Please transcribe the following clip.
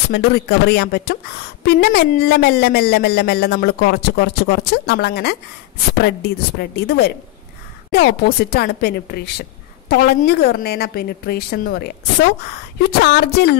Recover ചെയ്യാൻ പറ്റും. പിന്നെ മെല്ലെ മെല്ലെ മെല്ലെ മെല്ലെ മെല്ലെ നമ്മൾ കുറച്ച് കുറച്ച് കുറച്ച് നമ്മളങ്ങനെ സ്പ്രെഡ് ചെയ്ത് സ്പ്രെഡ് ചെയ്ത് വരും. ഇതിന്റെ ഓപ്പോസിറ്റാണ് പെനിട്രേഷൻ. തുളഞ്ഞു കയറുന്നതിനാ പെനിട്രേഷൻ എന്ന് പറയുക. So you charge a